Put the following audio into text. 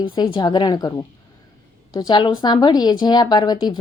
દિવસે જાગરણ કરવું. તો ચાલો સાંભળીએ જયા પાર્વતી.